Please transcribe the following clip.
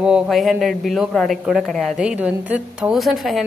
500 below product கூட கிடையாது. இது வந்து 1500.